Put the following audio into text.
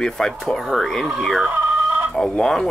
If I put her in here along